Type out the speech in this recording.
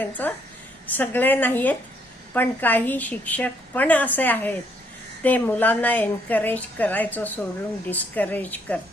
त्यांचं सगळे नाही आहेत, पण काही शिक्षक पण असे आहेत, ते मुलांना एनकरेज करायचं सोडून डिस्करेज करतात.